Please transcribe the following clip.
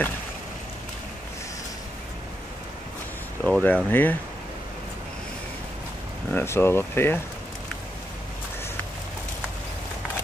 All down here, and that's all up here.